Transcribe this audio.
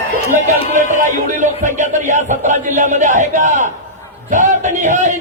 कुठलं कॅल्क्युलेटर आहे? एवढी लोकसंख्या तर या 17 जिल्ह्यामध्ये आहे का? जात निहाय.